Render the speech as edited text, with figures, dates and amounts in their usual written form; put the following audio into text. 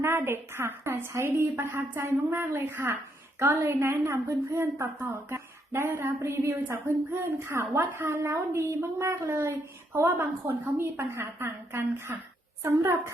หน้าเด็กค่ะใช้ดีประทับใจมากๆเลยค่ะ ก็เลยแนะนำเพื่อนๆต่อๆกัน ได้รับรีวิวจากเพื่อนๆค่ะ ว่าทานแล้วดีมากๆเลย เพราะว่าบางคนเขามีปัญหาต่างกันค่ะสำหรับ